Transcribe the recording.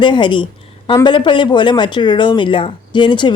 അതെ ഹരി, അമ്പലപ്പള്ളി പോലെ മറ്റൊരിടവുമില്ല. ജനിച്ച.